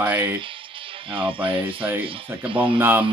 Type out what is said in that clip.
ເອົາໄປໃສ່ກະບອງນ້ຳ.